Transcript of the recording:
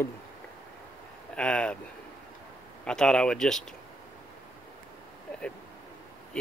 I thought I would just,